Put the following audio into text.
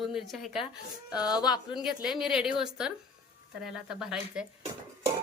मिरची आहे का वापरून घेतले मी रेडी होस तर. तर याला आता भरायचंय.